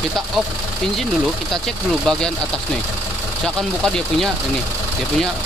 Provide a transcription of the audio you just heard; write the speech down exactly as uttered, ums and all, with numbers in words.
Kita off engine dulu, kita cek dulu bagian atas nih. Saya akan buka dia punya ini, dia punya.